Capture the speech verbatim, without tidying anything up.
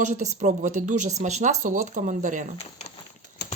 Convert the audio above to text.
Можете спробувати. Дуже смачна солодка мандарина.